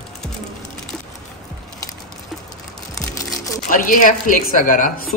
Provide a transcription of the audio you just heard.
और ये है फ्लेक्स वगैरह।